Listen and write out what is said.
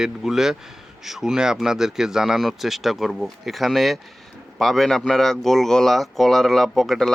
রেটগুলো শুনে আপনাদেরকে জানানোর চেষ্টা করব। এখানে পাবেন আপনারা গোল গলা, কলারওয়ালা, পকেটওয়ালা।